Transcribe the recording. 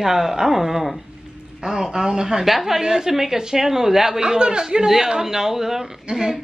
How I don't know. I don't know how. That's why you need to make a channel. That way you don't know them.